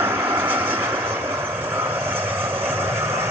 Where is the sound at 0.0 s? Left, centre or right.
Right.